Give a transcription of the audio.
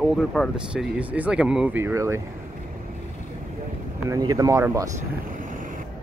Older part of the city is like a movie, really. And then you get the modern bus.